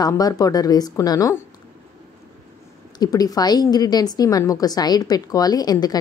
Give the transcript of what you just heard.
Sambar powder వేసుకున్నాను. ఇప్పుడు ఈ 5 ఇంగ్రీడియంట్స్ని మనం ఒక సైడ్ పెట్టుకోవాలి, ఎందుకంటే